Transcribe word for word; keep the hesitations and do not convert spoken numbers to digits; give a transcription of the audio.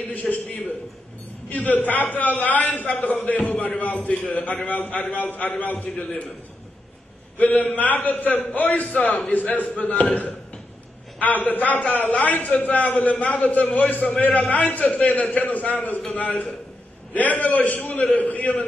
אידישע שטיבער. איז דער טאטע אליינס דארף דאך אויף דעם האבן א געוואלדיגע, א געוואלד, א געוואלד, א געוואלדיגע לימוד. ולמדתם אותם איז את בניכם. אז דער טאטע אליינס וועט זיין ולמדתם אותם, ער אליינס וועט לערנען, קען עס זיין את בניכם. רבי לא שנה רב חייא.